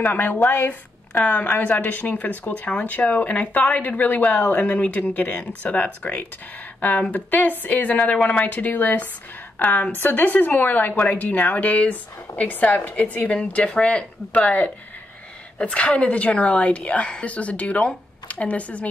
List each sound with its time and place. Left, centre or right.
0.0 s a woman's voice: left